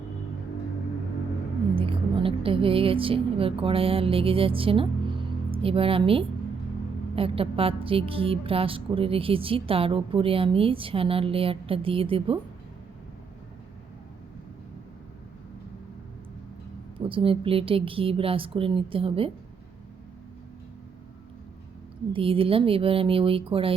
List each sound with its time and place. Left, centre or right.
1.7 s a woman's voice: centre
17.0 s a woman's voice: centre
22.1 s a woman's voice: centre